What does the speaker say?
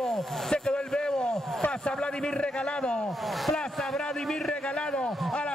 Se quedó el Bebo, pasa Vladimir Regalado, plaza Vladimir Regalado a la